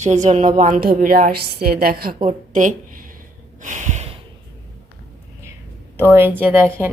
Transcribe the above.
সেই জন্য বান্ধবীরা আসছে দেখা করতে। তো এই যে দেখেন।